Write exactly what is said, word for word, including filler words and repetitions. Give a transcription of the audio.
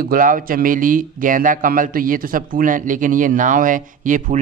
गुलाब, चमेली, गेंदा, कमल, तो ये तो सब फूल हैं, लेकिन ये नाव है, ये फूल।